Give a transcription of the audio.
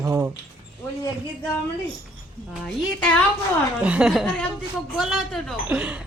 ઓલી એક ગીત ગાવા માંડી. હા, ઈ કઈ સાંભળવાનું એમથી કોક બોલાવતો ન.